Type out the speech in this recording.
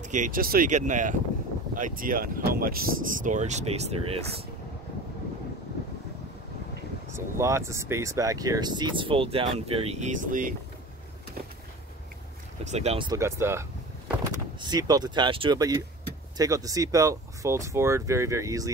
Gate, just so you get an idea on how much storage space there is. So lots of space back here. Seats fold down very easily. Looks like that one still got the seatbelt attached to it, but you take out the seatbelt, folds forward very, very easily.